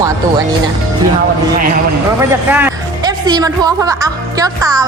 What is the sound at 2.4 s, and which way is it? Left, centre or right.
Speech, centre.